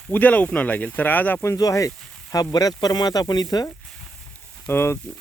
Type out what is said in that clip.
उद्याला उपना लागेल. तर आज आपण जो आहे हा बऱ्याच प्रमाणात आपण इथं.